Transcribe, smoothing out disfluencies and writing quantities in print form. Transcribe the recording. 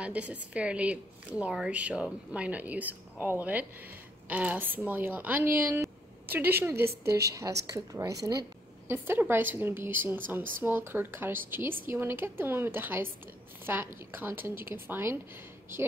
This is fairly large, so might not use all of it. A small yellow onion. Traditionally, this dish has cooked rice in it. Instead of rice, we're going to be using some small curd cottage cheese. You want to get the one with the highest fat content you can find. Here.